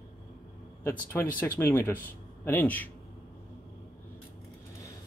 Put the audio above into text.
That's 26 millimeters, an inch.